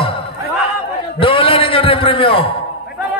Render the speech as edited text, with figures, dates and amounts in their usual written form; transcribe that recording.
Dola ninyo rin premyo.